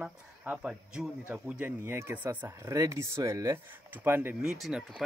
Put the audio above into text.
Hapa juu nitakuja niweke sasa red soil, tupande miti na tupande.